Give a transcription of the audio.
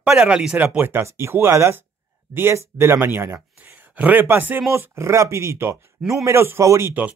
Para realizar apuestas y jugadas, 10 de la mañana. Repasemos rapidito. Números favoritos.